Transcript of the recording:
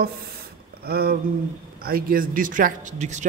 of I guess distraction.